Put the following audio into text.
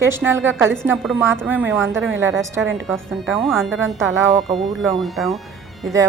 అకేషనల్గా కలిసినప్పుడు మాత్రమే మేము అందరం ఇలా రెస్టారెంట్కి వస్తుంటాము. అందరం తలా ఒక ఊర్లో ఉంటాము. ఇదే.